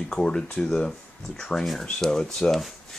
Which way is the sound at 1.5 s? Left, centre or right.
Centre.